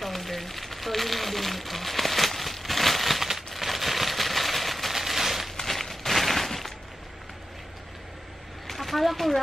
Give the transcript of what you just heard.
Shoulder. So, yun yung binili ko. Akala ko.